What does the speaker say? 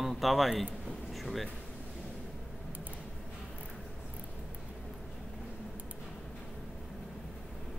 Não tava aí. Deixa eu ver.